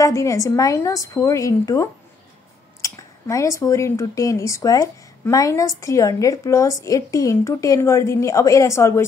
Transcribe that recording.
राखिदिने भने चाहिँ -4 into 10 square minus 300 plus 80 into 10 गरिदिने। अब यसलाई सल्भ।